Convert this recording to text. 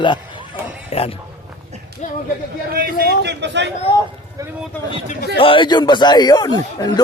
Yan. Ay, John Basay yun.